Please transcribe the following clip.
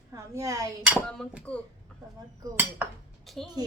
หอมใหญ่ ใบมะกรูด ใบมะกรูด ขิง